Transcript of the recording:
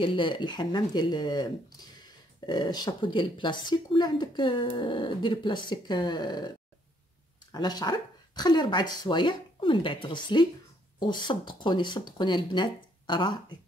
الحمام ديال الشابو ديال البلاستيك، ولا عندك ديري بلاستيك على شعرك، تخلي 4 السوايع ومن بعد تغسلي. وصدقوني صدقوني البنات راه.